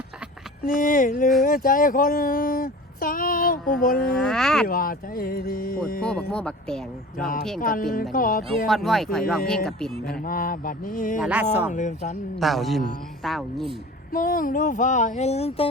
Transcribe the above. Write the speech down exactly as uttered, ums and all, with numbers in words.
นี่เหลือใจคนสาวอุบลที่ว่าใจดี โพดโพบักโม่บักแตงร้องเพลงกับปิ่นบัดนี้เอาคอนว้อยข่อยร้องเพลงกับปิ่นบัดนี้ แต่มาบัดนี้ ดาราซอง น้องลืมสัญญา เต้ายิ้ม เต้ายิ้ม มองดูฟ้าเห็นเต็ม